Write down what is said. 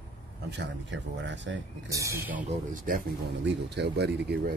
I'm trying to be careful what I say because it's gonna go to, it's definitely going to legal. Tell Buddy to get ready.